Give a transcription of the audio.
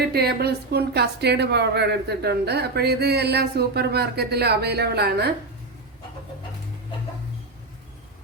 Table spoon custard powder എടുത്തിട്ടുണ്ട്. അപ്പോൾ ഇത് എല്ലാം സൂപ്പർ മാർക്കറ്റിലും അവൈലബിൾ ആണ്.